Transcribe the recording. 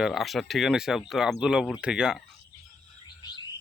আসার ঠিকানা হচ্ছে আবদুল্লাপুর থেকে।